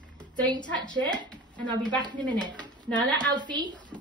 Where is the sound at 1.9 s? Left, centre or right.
Centre.